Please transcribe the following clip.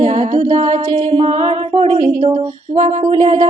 दुधाचे माठ फोडितो, वाकुल्या.